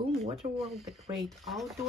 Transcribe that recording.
Waterworld, The Great Outdoors.